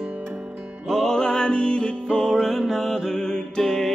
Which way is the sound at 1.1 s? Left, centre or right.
Centre.